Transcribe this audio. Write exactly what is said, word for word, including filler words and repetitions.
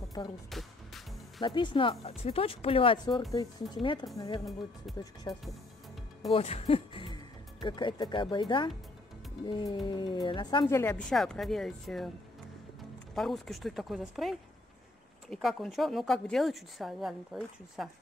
По-русски. Написано, цветочек поливать сорок-тридцать сантиметров, наверное, будет цветочек счастлив. Вот. Какая-то такая байда. И на самом деле обещаю проверить по-русски, что это такое за спрей. И как он что. Ну, как бы делает чудеса, реально творит чудеса.